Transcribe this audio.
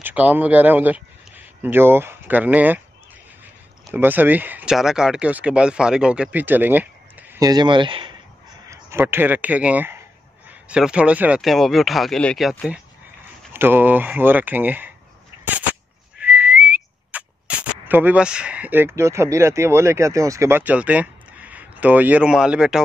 कुछ काम वगैरह हैं उधर जो करने हैं, तो बस अभी चारा काट के उसके बाद फारिग होके फिर चलेंगे। ये जी हमारे पट्ठे रखे गए हैं, सिर्फ थोड़े से रहते हैं, वो भी उठा के लेके आते हैं तो वो रखेंगे। तो अभी बस एक जो थब्बी रहती है वो लेके आते हैं, उसके बाद चलते हैं। तो ये रुमाल बेटा।